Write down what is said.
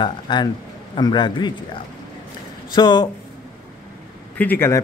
And Ambra grisea. So, physical.